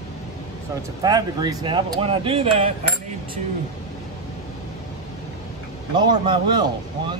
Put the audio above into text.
So it's at 5 degrees now, but when I do that, I need to lower my wheel. 1,